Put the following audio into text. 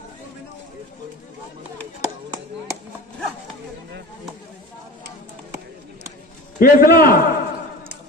Kesla.